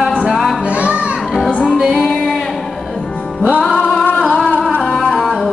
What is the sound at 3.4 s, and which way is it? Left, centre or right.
Music, left.